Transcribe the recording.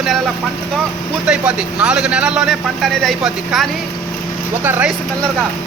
నెలల పంటతో పూర్తయిపోద్ది. 4 నెలల్లోనే పంట అనేది అయిపోద్ది. కానీ ఒక రైస్ మిల్లర్గా